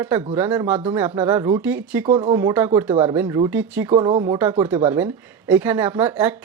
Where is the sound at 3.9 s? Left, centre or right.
Right.